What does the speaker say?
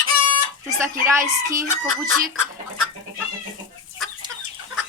To jest taki rajski kogucik.